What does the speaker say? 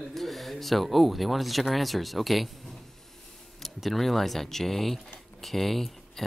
So, oh, they wanted to check our answers. Okay. Didn't realize that. J, K,